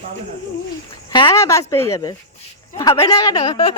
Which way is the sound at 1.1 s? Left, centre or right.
Centre.